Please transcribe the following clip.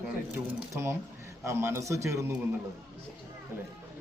ഏറ്റവും ഉത്തമം ആ മനസ്സ് ചേർന്നു എന്നുള്ളത് അല്ലേ?